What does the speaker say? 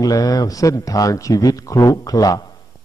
แล้วเส้นทางชีวิตครุขระ